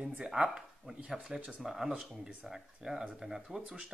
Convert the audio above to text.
Sie ab und ich habe es letztes Mal andersrum gesagt. Ja, also der Naturzustand.